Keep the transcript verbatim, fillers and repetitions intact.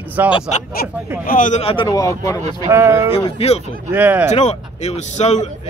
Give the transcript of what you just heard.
Zaza. Oh, I don't, I don't know what Ogbonna was thinking, um, but it was beautiful. Yeah. Do you know what? It was so.